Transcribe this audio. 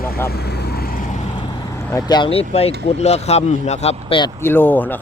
นะครับ จากนี้ไปกุดเรือคำนะครับ8 กิโลนะ